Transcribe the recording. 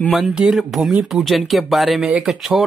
मंदिर भूमि पूजन के बारे में एक छोटा।